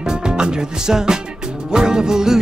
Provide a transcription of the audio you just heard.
Under the sun, world of illusion.